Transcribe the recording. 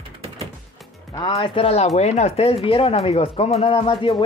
Ah, esta era la buena. Ustedes vieron, amigos, cómo nada más dio vuelta.